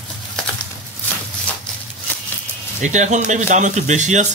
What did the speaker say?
এটা এখন মেবি দাম একটু বেশি আছে।